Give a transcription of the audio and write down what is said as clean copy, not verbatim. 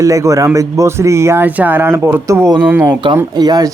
ലേക്ക് വരാം. ബിഗ് ബോസിൽ ഈ ആഴ്ച ആരാണ് പുറത്തു പോകുന്നതെന്ന് നോക്കാം. ഈ ആഴ്ച.